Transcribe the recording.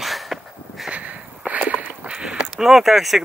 Ну, как всегда.